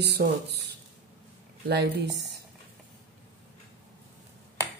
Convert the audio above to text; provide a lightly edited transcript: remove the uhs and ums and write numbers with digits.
Salt like this.